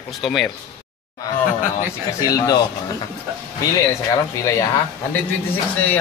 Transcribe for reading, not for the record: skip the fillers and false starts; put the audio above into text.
Customer. Oh, si Casildo. Pili na siya karon, pila ya ha. 126 na.